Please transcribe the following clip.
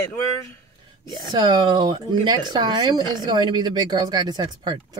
Yeah. So next time is going to be the Big Girls Guide to Sex Part